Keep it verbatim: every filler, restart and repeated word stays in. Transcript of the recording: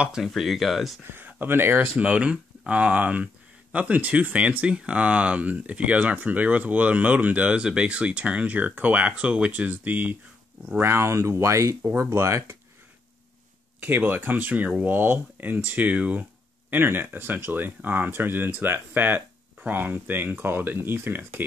Unboxing for you guys of an Arris modem. Um, nothing too fancy. Um, if you guys aren't familiar with what a modem does, it basically turns your coaxial, which is the round white or black cable that comes from your wall, into internet, essentially. Um, turns it into that fat prong thing called an Ethernet cable.